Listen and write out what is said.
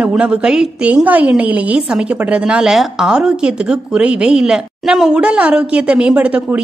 உணவுகள் தேங்காய் எண்ணெயிலேயே சமைக்கப்படுறதுனால ஆரோக்கியத்துக்கு குறைவே இல்லை. நம்ம உடல் ஆரோக்கியத்தை மேம்படுத்தக்கூடிய